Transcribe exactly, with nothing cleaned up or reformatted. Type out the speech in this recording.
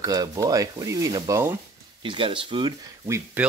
Good boy. What are you eating, a bone? He's got his food. We built.